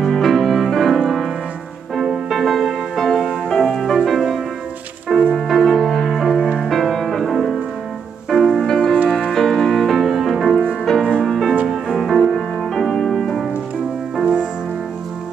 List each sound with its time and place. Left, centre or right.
0.0 s music: centre
5.3 s music: centre
8.6 s music: centre
14.2 s music: centre